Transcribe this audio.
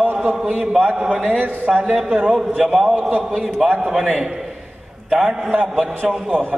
तो कोई बात बने, साले पे रोब जमाओ तो कोई बात बने, डांटना बच्चों को।